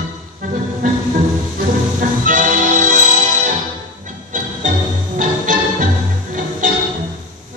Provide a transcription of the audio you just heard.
(no speech)